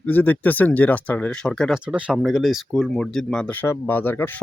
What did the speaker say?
এই যে দেখতেছেন যে রাস্তাটা, সরকারি রাস্তাটা, সামনে গেলে স্কুল, মসজিদ, মাদ্রাসা, বাজারঘাট।